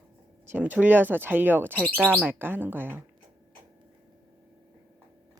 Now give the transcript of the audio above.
지금 졸려서 잘까 말까 하는 거예요.